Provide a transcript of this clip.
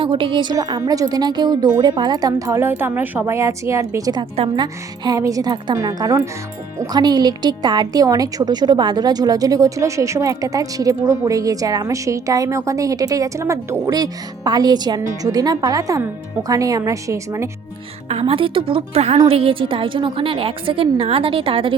ঘটে গিয়েছিলো। আমরা যদি না কেউ দৌড়ে পালাতাম তাহলে হয়তো আমরা সবাই আজকে আর বেঁচে থাকতাম না। হ্যাঁ, বেঁচে থাকতাম না, কারণ ওখানে ইলেকট্রিক তার দিয়ে অনেক ছোটো ছোটো বাঁদররা ঝোলাঝুলি করছিলো। সেই সময় একটা তার ছিঁড়ে পুরো পড়ে গিয়েছে। আর আমরা সেই টাইমে ওখানে হেঁটে হেঁটে যাচ্ছিলাম আর দৌড়ে পালিয়েছি। আর যদি না পালাতাম ওখানেই আমরা শেষ, মানে আমাদের তো পুরো প্রাণ উড়ে গিয়েছে। তাই জন্য ওখানে আর এক সেকেন্ড না দাঁড়িয়ে তাড়াতাড়ি।